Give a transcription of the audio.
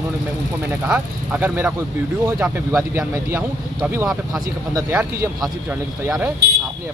उनको मैंने कहा अगर मेरा कोई वीडियो है जहाँ पे विवादित बयान मैं दिया हूँ तो अभी वहाँ पे फांसी का फंदा तैयार कीजिए, हम फांसी पर चढ़ने के लिए तैयार है। आपने।